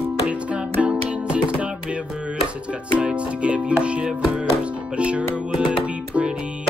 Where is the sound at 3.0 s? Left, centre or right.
Right.